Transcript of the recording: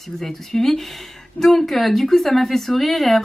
Si vous avez tout suivi. Donc du coup ça m'a fait sourire et après.